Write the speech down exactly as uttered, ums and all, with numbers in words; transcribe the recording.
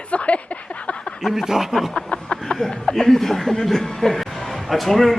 이미 다 하고 이미 다 했는데 아, 조명.